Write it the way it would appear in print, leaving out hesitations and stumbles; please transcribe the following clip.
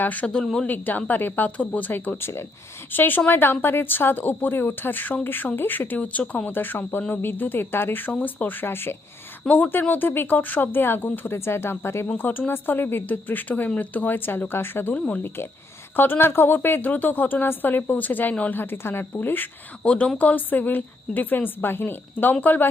আসাদুল মল্লিক ডাম্পারে পাথর বোঝাই করছিলেন। সেই সময় ডাম্পারের ছাদ উপরে ওঠার সঙ্গে সঙ্গে সেটি উচ্চ ক্ষমতা সম্পন্ন বিদ্যুতের তারের সংস্পর্শে আসে। মুহূর্তের মধ্যে বিকট শব্দে আগুন ধরে যায় ডাম্পারে এবং ঘটনাস্থলে বিদ্যুৎপৃষ্ট হয়ে মৃত্যু হয় চালক আসাদুল মল্লিকের। ঘটনার খবর পেয়ে দ্রুত ঘটনাস্থলে পৌঁছে যায় নলহাটি থানার পুলিশ ও ডোমকল সিভিল ডিফেন্স বাহিনী। দমকল।